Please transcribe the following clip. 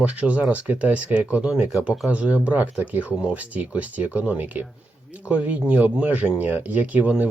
Що зараз китайська економіка показує брак таких умов стійкості економіки. Ковідні обмеження, які вони